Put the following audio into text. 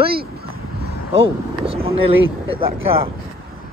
Oh, someone nearly hit that car.